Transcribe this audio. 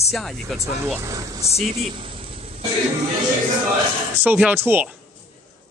下一个村落西递。售票处。